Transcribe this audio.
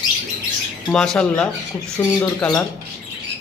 মাশাল্লাহ, খুব সুন্দর কালার।